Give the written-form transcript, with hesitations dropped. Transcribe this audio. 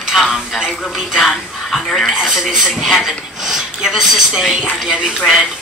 Come, thy will be done, on earth as it is in heaven. Give us this day our daily bread.